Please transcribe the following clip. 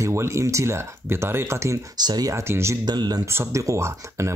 والامتلاء بطريقة سريعة جدا لن تصدقوها. أنا.